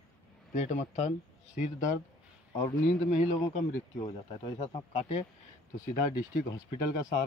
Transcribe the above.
पेट मत्थन, सिर दर्द और नींद में ही लोगों का मृत्यु हो जाता है। तो ऐसा सांप काटे तो सीधा डिस्ट्रिक्ट हॉस्पिटल का सहारा।